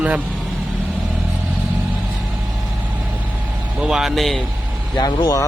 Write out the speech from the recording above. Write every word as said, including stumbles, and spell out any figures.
นะครับ เมื่อวานนี่ยางรั่วครับ